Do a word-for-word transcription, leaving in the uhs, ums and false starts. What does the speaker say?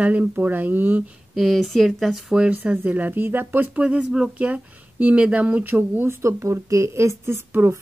Salen por ahí eh, ciertas fuerzas de la vida, pues puedes bloquear, y me da mucho gusto porque este es profundo.